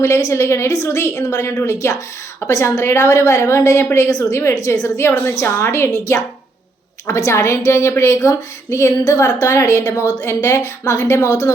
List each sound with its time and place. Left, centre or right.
0.0 s a woman's voice: left
4.1 s a woman's voice: left